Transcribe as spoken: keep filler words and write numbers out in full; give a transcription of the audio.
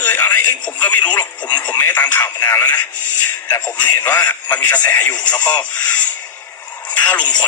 เอยอะไรเอ้ยผมก็ไม่รู้หรอกผมผมไม่ได้ตามข่าวมานานแล้วนะ แต่ผมเห็นว่ามันมีกระแสอยู่แล้วก็ ถ้าลุงพล